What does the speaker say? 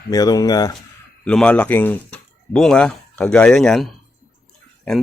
Merong lumalaking bunga, kagaya niyan. And